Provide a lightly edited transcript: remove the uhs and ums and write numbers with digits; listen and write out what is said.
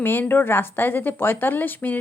Main road রাস্তায় যেতে 45 minute.